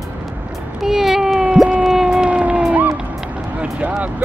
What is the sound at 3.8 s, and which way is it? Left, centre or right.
Speech, right.